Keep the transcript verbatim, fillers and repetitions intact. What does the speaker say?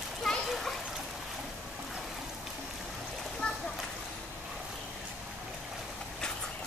Can I do that?